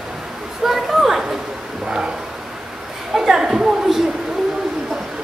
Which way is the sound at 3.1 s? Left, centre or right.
Centre.